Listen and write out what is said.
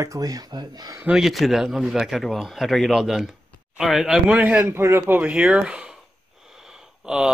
But let me get to that. I'll be back after a while, after I get all done. All right, I went ahead and put it up over here.